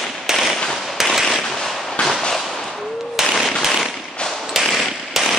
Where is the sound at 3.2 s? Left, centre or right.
Centre.